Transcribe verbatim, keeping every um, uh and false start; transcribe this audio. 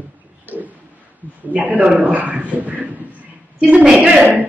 两个都有。其实每个人。